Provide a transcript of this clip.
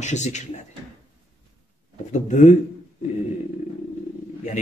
Zikr elədi. Orada böyük yəni.